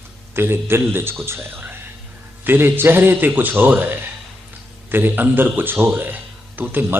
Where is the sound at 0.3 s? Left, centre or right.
Right.